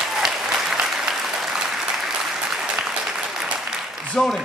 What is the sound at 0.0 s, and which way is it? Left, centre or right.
Applause, centre.